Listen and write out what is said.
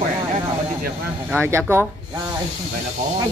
Khỏe nhá, cảm ơn chị Diệp ha. Rồi chào cô. Rồi. Vậy là có.